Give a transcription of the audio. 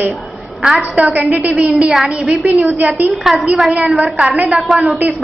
आज तक, NDTV India आणि ABP news या तीन खासगी वाहिन्यांवर कारणे दाखवा नोटीस.